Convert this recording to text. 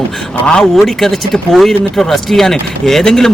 ആ ഓടിക്കതച്ചിട്ട് പോയിരുന്നിട്ട് റെസ്റ്റ് ചെയ്യാൻ ഏതെങ്കിലും.